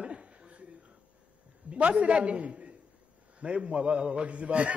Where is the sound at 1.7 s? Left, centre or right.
Right.